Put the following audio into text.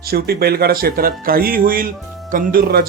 शेवटी बैलगाडा क्षेत्रात काहीही होईल, कंदूर राजा.